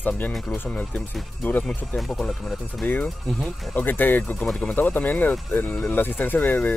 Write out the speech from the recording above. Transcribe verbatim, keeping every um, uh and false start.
También incluso en el tiempo, si duras mucho tiempo con la camioneta encendida. Uh-huh. Ok, te, como te comentaba también, el, el, la asistencia de, de